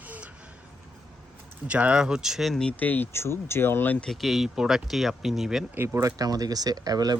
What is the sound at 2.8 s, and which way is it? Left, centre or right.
Speech, left.